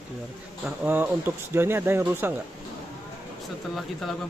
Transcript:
Nah, untuk sejauh ini ada yang rusak nggak? Setelah kita lakukan